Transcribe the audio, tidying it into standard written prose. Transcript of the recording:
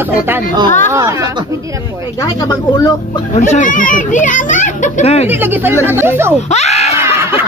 Utan. Kay gahi ka bang ulo. Unsay? Di ala. Hindi lagi sa'yo na piso.